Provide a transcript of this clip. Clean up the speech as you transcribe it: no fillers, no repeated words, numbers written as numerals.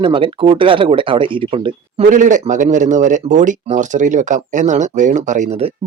മകൻ കൂട്ടുകാരുടെ കൂടെ അവിടെ ഇരിപ്പുണ്ട്. മുരളിയുടെ മകൻ വരുന്നവരെ ബോഡി മോർച്ചറിയിൽ വെക്കാം എന്നാണ് വേണു പറയുന്നത്.